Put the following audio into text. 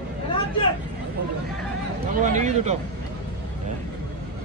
ഭഗവാൻ കേട്ടോ.